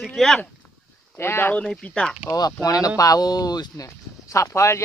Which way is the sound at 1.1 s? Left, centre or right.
Left.